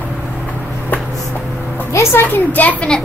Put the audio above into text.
This I can definitely